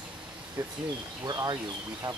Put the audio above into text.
It's me. Where are you? We have